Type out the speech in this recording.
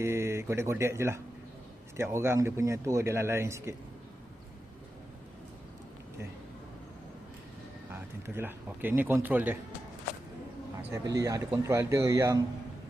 Godek-godek je lah. Setiap orang dia punya tu dia lain-lain sikit. Okey. Ha, macam tu je lah. Okey, ni control dia. Ha, saya beli yang ada control, ada yang.